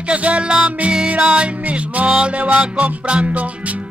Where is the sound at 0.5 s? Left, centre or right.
Right.